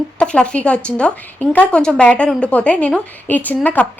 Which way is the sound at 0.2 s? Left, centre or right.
Centre.